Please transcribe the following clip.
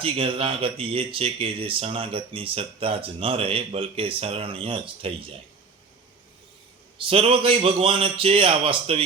શરણાગતિ એ જ છે કે જે શરણાગતની સત્તા જ ન રહે, બલકે શરણ્ય જ થઈ જાય. સર્વ કંઈ ભગવાન જ છે. આ વાસ્તવિક.